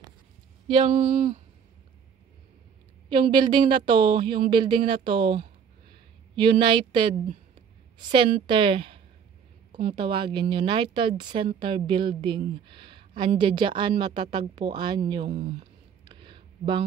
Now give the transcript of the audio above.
Yung building na to, United Center, kung tawagin, United Center Building. Andiyan matatagpuan yung Bank.